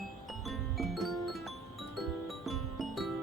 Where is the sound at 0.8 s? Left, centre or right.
Centre.